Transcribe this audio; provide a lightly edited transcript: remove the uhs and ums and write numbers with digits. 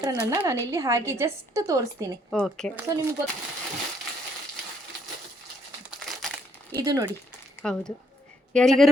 ನಾನಿಲ್ಲಿ ಹಾಗೆ ಜಸ್ಟ್ ತೋರಿಸ್ತೀನಿ. ಸೊ ನಿಮ್ಗೆ ಇದು ನೋಡಿ. ಹೌದು, ಯಾರಿಗಾರು.